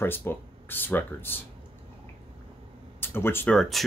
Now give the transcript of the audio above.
Pricebooks records, of which there are two.